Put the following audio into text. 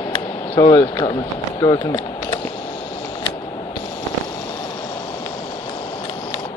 So it's got distortion.